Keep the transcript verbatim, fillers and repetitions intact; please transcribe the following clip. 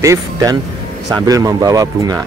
Dan sambil membawa bunga.